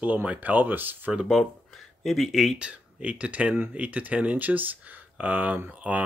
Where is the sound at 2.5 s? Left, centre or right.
Centre.